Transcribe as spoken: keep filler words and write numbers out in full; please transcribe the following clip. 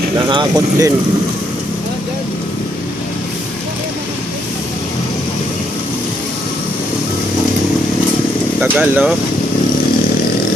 Nahakot din. Tagal, no?